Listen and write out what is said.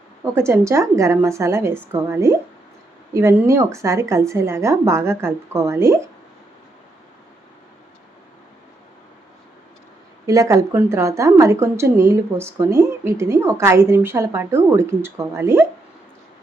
ఒక చెంచా గరం మసాలా వేసుకోవాలి. ఇవన్నీ ఒకసారి కలిసేలాగా బాగా కలుపుకోవాలి. ఇలా కలుపుకున్న తర్వాత మరి కొంచెం నీళ్లు పోసుకొని వీటిని ఒక 5 నిమిషాల పాటు ఉడికించుకోవాలి.